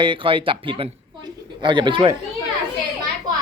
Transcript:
คอยจับผิดมัน เราอย่าไปช่วย เศษไม้กวาด